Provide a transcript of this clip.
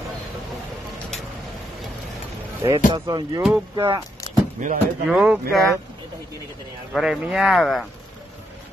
Estas son yuca. Mira esta, yuca premiada.